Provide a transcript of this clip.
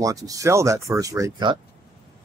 Want to sell that first rate cut.